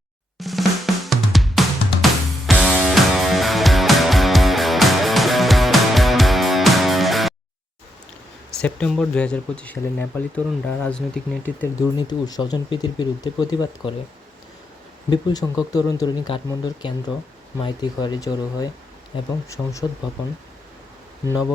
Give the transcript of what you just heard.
September 2025 সালে নেপালি তরুণরা রাজনৈতিক নেতৃত্বের দুর্নীতি ও স্বজনপ্রীতির বিরুদ্ধে প্রতিবাদ করে। বিপুল সংখ্যক তরুণ তরুণী কাঠমান্ডুর কেন্দ্র মাইতিঘরে জড়ো হয় এবং সংসদ ভবন।